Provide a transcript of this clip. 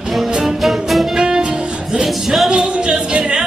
But its troubles just get.